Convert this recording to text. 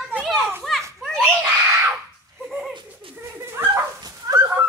What? Where are you?